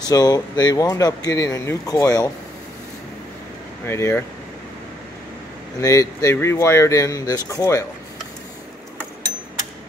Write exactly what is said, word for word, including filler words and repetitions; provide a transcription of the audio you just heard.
So they wound up getting a new coil right here, and they, they rewired in this coil.